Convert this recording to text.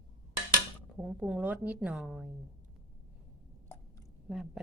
ผงปรุงรสนิดหน่อย น้ำปลา